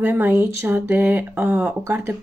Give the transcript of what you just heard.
Avem aici de o carte.